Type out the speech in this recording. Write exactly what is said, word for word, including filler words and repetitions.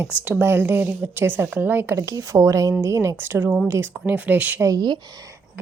Next బయలుదేరి వచ్చేసరికల్లా ఇక్కడికి ఫోర్ అయింది. నెక్స్ట్ రూమ్ తీసుకొని ఫ్రెష్ అయ్యి.